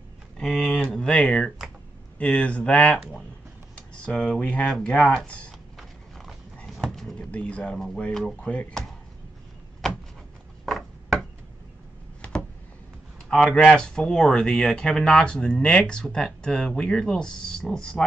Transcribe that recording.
And there is that one. So we have got, hang on, let me get these out of my way real quick. Autographs for the Kevin Knox of the Knicks with that weird little slight.